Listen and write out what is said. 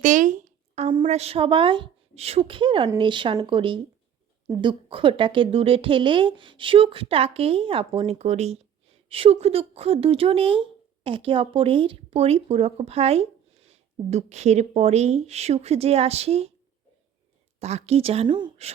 আমরা সবাই সুখের অন্বেষণ করি, দুঃখটাকে দূরে ঠেলে সুখটাকেই আপন করি। সুখ দুঃখ দুজনেই একে অপরের পরিপূরক ভাই। দুঃখের পরেই সুখ যে আসে তা কি জানো?